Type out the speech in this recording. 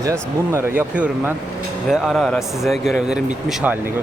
Bunları yapıyorum ben ve ara ara size görevlerin bitmiş halini.